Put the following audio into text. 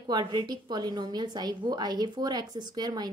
quadratic polynomials आई वो आई है 4x²